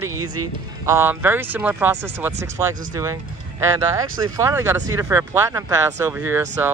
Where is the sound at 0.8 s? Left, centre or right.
Centre.